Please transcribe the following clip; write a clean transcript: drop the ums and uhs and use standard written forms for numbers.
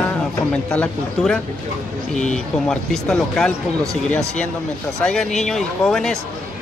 A fomentar la cultura y como artista local pues lo seguiré haciendo mientras haya niños y jóvenes.